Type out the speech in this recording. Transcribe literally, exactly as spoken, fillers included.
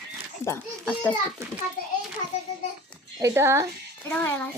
দা, আস্তে আস্তে তুলি। এটা এটা হয়ে গেছে।